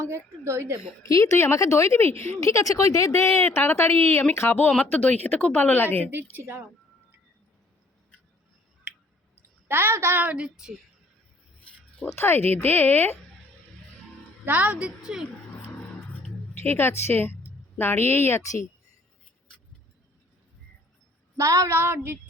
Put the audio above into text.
তোমাকে একটু দই দেবো। কি, তুই আমাকে দই দিবি? ঠিক আছে, কই দে দে তাড়াতাড়ি, আমি খাবো, আমার তো দই খেতে খুব ভালো লাগে। ঠিক আছে, দিচ্ছি, দাঁড়াও দাঁড়াও দাঁড়াও, দিচ্ছি। কোথায় রে, দে। দাঁড়াও, দিচ্ছি। ঠিক আছে, দাঁড়িয়েই আছি। দাঁড়াও দাঁড়াও, দিচ্ছি।